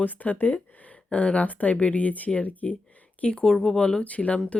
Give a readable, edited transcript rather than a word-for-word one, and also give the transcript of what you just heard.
অবস্থাতে রাস্তায় বেরিয়েছি আর কি। কি করব বলো, ছিলাম তো।